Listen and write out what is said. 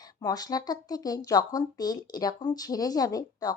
মশলাটার থেকে যখন তেল এরকম ছেড়ে যাবে তখন।